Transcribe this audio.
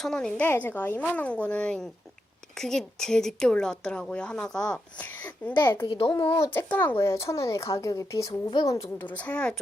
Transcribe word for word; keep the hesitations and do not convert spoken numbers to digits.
천 원인데 제가 이만한 거는 그게 제일 늦게 올라왔더라고요, 하나가. 근데 그게 너무 쬐끄만 거예요. 천 원의 가격에 비해서 오백 원 정도로 사야 할